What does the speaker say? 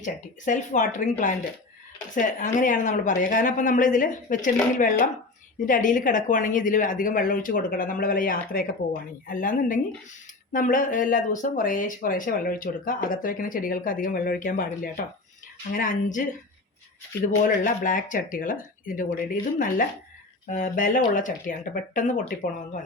ചട്ടി self watering plant അങ്ങനെയാണ് നമ്മൾ പറയുക. കാരണം അപ്പം നമ്മളിതിൽ വെച്ചിട്ടുണ്ടെങ്കിൽ വെള്ളം ഇതിന്റെ അടിയിൽ കിടക്കുവാണെങ്കിൽ ഇതിൽ അധികം വെള്ളം ഒഴിച്ച് കൊടുക്കണം, നമ്മൾ വല്ല യാത്രയൊക്കെ പോവുകയാണെങ്കിൽ. അല്ലാന്നുണ്ടെങ്കിൽ നമ്മൾ എല്ലാ ദിവസവും കുറേശ്ശെ കുറേശ്ശെ വെള്ളം ഒഴിച്ച് കൊടുക്കുക. അകത്ത് വയ്ക്കുന്ന ചെടികൾക്ക് അധികം വെള്ളം ഒഴിക്കാൻ പാടില്ല കേട്ടോ. അങ്ങനെ 5 ഇതുപോലുള്ള ബ്ലാക്ക് ചട്ടികൾ ഇതിന്റെ കൂടെ ഉണ്ട്. ഇതും നല്ല ബലമുള്ള ചട്ടിയാണ് കേട്ടോ, പെട്ടെന്ന് പൊട്ടിപ്പോണമെന്നല്ല.